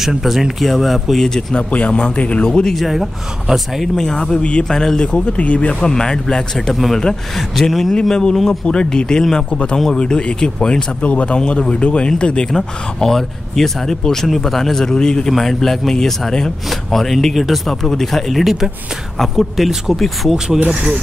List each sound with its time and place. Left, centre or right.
0.0 s speech: centre
1.1 s speech: centre
1.7 s speech: left
2.7 s speech: centre
3.9 s speech: centre
4.4 s speech: left
4.6 s speech: centre
5.9 s speech: centre
6.7 s speech: centre
11.0 s speech: left
11.3 s speech: left
12.4 s speech: centre
20.3 s speech: centre